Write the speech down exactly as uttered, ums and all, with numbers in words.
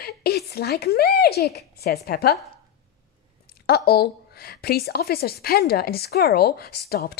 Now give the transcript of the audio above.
It's like magic, says Peppa. Uh-oh, Police Officers Panda and Squirrel stopped.